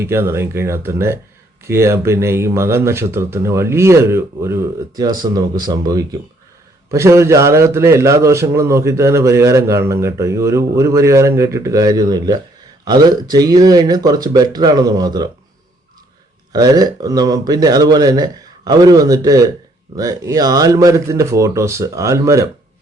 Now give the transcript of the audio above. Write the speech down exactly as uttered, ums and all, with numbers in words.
തുടങ്ങിക്കഴിഞ്ഞാൽ തന്നെ പിന്നെ ഈ മകൻ നക്ഷത്രത്തിന് വലിയ ഒരു ഒരു വ്യത്യാസം നമുക്ക് സംഭവിക്കും. പക്ഷേ ഒരു ജാതകത്തിലെ എല്ലാ ദോഷങ്ങളും നോക്കിയിട്ട് തന്നെ പരിഹാരം കാണണം കേട്ടോ. ഈ ഒരു ഒരു പരിഹാരം കേട്ടിട്ട് കാര്യമൊന്നുമില്ല. അത് ചെയ്ത് കഴിഞ്ഞാൽ കുറച്ച് ബെറ്ററാണെന്ന് മാത്രം. അതായത് നമ്മ പിന്നെ അതുപോലെ തന്നെ അവർ വന്നിട്ട് ഈ ആൽമരത്തിന്റെ ഫോട്ടോസ്, ആൽമരം.